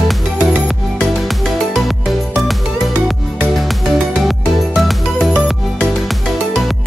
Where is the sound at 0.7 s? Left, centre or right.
Centre.